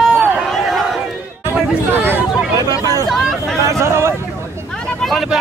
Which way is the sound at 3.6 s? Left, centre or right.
Right.